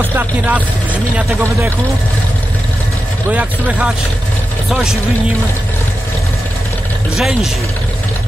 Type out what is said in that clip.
Ostatni raz brzmienia tego wydechu, bo jak słychać, coś w nim rzęzi.